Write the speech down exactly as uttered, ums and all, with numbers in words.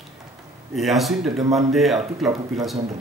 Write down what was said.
Et ensuite de demander à toute la population de